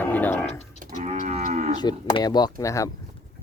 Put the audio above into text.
พี่น้อง ชุดแม่บอกนะครับ